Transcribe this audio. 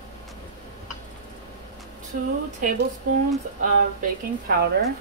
2 tablespoons of baking powder.